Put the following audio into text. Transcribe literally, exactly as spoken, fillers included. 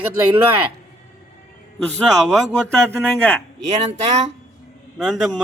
ಆಗತ್ಲ ಇಲ್ಲೋ? ಉಸ್ಸ ಅವಾಗ ಗೊತ್ತಾತು ನಂಗೆ. ಏನಂತ? ನಂದು.